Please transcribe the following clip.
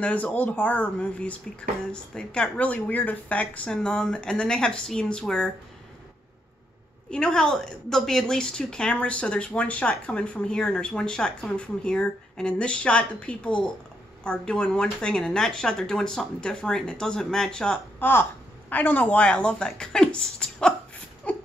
Those old horror movies, because they've got really weird effects in them, and then they have scenes where, you know how there'll be at least two cameras, so there's one shot coming from here and there's one shot coming from here, and in this shot the people are doing one thing and in that shot they're doing something different and it doesn't match up. Oh, I don't know why I love that kind of stuff.